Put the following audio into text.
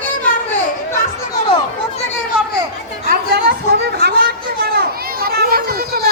পারবে, একটু আস্তে করো, প্রত্যেকেই পারবে। আর যারা ছবি ভালো আঁকতে পারো তারা আমার কাছে চলে।